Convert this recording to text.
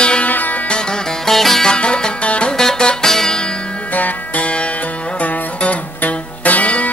(no speech)